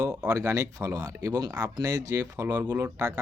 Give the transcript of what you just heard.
organic follower, এবং আপনি যে ফলোয়ারগুলোর টাকা